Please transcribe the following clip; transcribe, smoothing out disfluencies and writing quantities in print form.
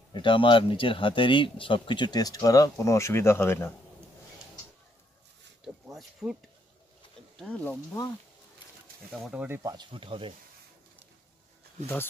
এটা আমার নিজের হাতেরই সব কিছু টেস্ট করা, কোনো অসুবিধা হবে না। এটা 5 ফুট একটা লম্বা, এটা মোটামুটি 5 ফুট হবে। 10।